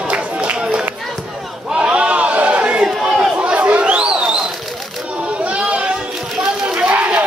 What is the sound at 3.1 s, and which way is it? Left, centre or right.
Chatter, right.